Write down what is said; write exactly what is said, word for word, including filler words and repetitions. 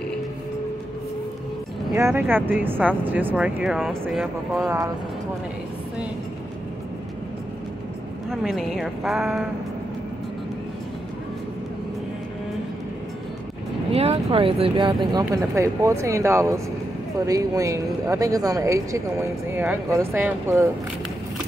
Yeah, they got these sausages right here on sale for four dollars and twenty-eight cents. How many in here? Five. Mm-hmm. Y'all crazy if y'all think I'm finna pay fourteen dollars for these wings. I think it's only eight chicken wings in here. I can go to Sam's Club.